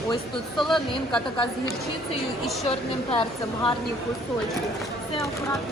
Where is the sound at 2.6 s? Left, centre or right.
Centre.